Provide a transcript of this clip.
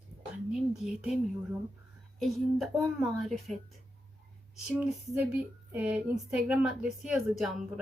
Annem diye demiyorum. Elinde 10 marifet. Şimdi size bir Instagram adresi yazacağım buraya.